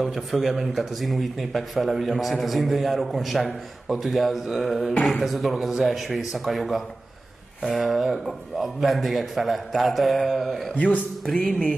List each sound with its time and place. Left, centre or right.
0.0 s speech: centre
10.7 s a man's voice: left